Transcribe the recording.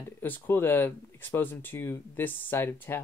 It was cool to expose them to this side of town.